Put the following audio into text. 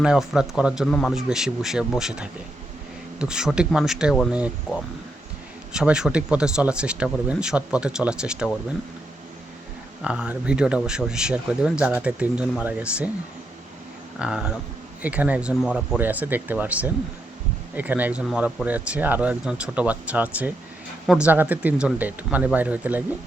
অপরাধ করার জন্য মানুষ বেশি বসে বসে থাকে, তো সঠিক মানুষটাই অনেক কম। সবাই সঠিক পথে চলার চেষ্টা করবেন, সৎ পথে চলার চেষ্টা করবেন। আর ভিডিওটা অবশ্যই অবশ্যই শেয়ার করে দেবেন। জায়গাতে তিনজন মারা গেছে, আর এখানে একজন মরা পড়ে আছে, দেখতে পাচ্ছেন। এখানে একজন মরা পড়ে আছে, আরও একজন ছোট বাচ্চা আছে। মোট জায়গাতে তিনজন ডেট, মানে বাইরে হইতে লাগে।